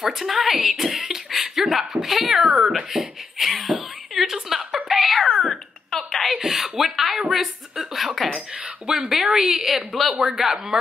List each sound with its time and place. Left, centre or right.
0.0 s speech: centre
2.4 s speech: centre
2.9 s a sound: centre
6.3 s a woman's voice: centre